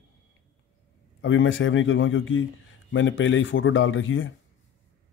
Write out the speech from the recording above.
अभी मैं सेव नहीं करूँगा क्योंकि मैंने पहले ही फ़ोटो डाल रखी है।